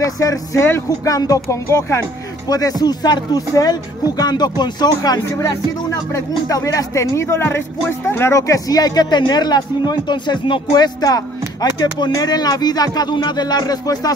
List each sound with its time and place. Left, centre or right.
0.0 s speech: left
2.4 s a man's voice: left
6.1 s speech: left
8.4 s a man's voice: left